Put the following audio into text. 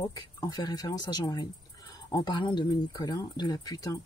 En fait référence à Jean-Marie, en parlant de Monique Collin, de la putain.